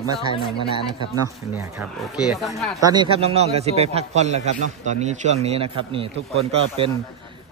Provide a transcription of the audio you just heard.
มาถ่ายน้องมานะนะครับเนาะเนี่ยครับโอเค ตอนนี้ครับน้องๆก็สิไปพักผ่อนแล้วครับเนาะตอนนี้ช่วงนี้นะครับนี่ทุกคนก็เป็น